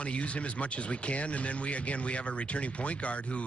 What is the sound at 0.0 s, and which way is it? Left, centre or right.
Speech, left.